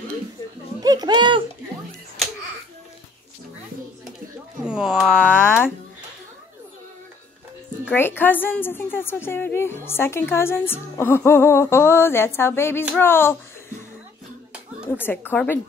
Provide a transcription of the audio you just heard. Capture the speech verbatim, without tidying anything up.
Peekaboo. Aww. Great cousins, I think that's what they would be. Second cousins. Oh, that's how babies roll. Looks like Corbin.